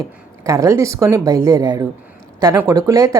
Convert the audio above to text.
కర్రలు తీసుకొని బయలుదేరాడు. తన కొడుకులే.